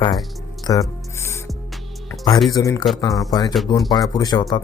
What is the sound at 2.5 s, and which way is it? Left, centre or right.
Speech, centre.